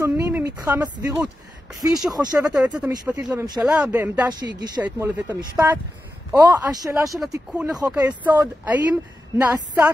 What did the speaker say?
ממתחם הסבירות, כפי שחושבת היועצת המשפטית לממשלה בעמדה שהגישה אתמול לבית המשפט, או השאלה של התיקון לחוק היסוד, האם נעשה